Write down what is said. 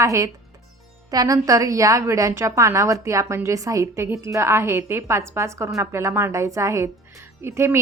आहेत. त्यानंतर या विड्यांच्या पानावरती आपण जे साहित्य घेतलं आहे ते पाच पाच करून आपल्याला मांडायचं आहे. इथे मी